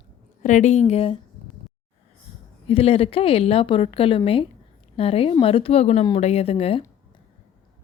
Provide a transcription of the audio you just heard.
ரெடிங்க. இதில் இருக்க எல்லா பொருட்களுமே நிறைய மருத்துவ குணம் உடையதுங்க.